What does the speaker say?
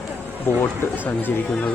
Boat സഞ്ചരിക്കുന്നത്.